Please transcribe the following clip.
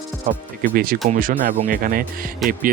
সব থেকে বেশি কমিশন এবং এখানে এপিএস।